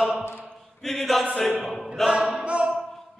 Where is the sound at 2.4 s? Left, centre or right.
Right.